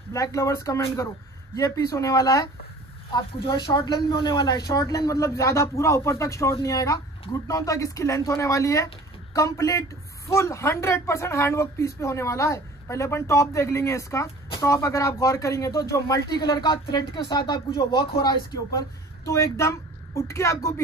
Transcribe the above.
Black lovers comment करो। ये piece होने वाला है आपको जो है शॉर्ट लेंथ में होने वाला है। शॉर्ट लेंथ मतलब ज्यादा पूरा ऊपर तक शॉर्ट नहीं आएगा, घुटनों तक इसकी लेंथ होने वाली है। Complete full 100% handwork piece पे होने वाला है। पहले अपन टॉप देख लेंगे इसका। टॉप अगर आप गौर करेंगे तो जो मल्टी कलर का थ्रेड के साथ आपको जो वर्क हो रहा है इसके ऊपर, तो एकदम उठ के आपको।